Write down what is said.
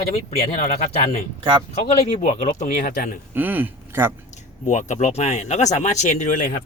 จะไม่เปลี่ยนให้เราแล้วครับจานหนึ่ง ครับ เขาก็เลยมีบวกกับลบตรงนี้ครับจานหนึ่ง อืมครับ บวกกับลบให้ แล้วก็สามารถ change ได้ด้วยเลยครับ